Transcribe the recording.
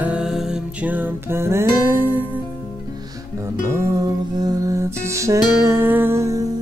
I'm jumping in. I know that it's a sin.